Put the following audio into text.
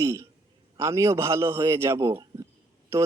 আমিও ভালো হয়ে যাব। তো।